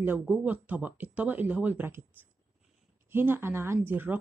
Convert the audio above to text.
لو جوه الطبق، الطبق اللي هو ال bracket. هنا أنا عندي الرقم.